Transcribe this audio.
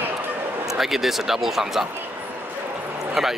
I give this a double thumbs up. How about